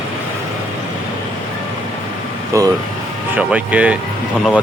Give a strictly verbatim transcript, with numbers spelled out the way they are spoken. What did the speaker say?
তো সবাইকে ধন্যবাদ।